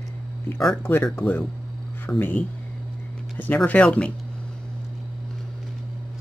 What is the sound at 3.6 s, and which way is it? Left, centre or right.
Speech, centre.